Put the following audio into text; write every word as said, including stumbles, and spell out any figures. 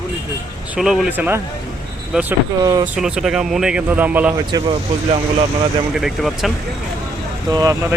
ষোলো বলেছে না দর্শক? ষোলোশো টাকা মনে কিন্তু দাম বলা হয়েছে ফজলি আমগুলো, আপনারা যেমনটি দেখতে পাচ্ছেন। তো আপনাদের।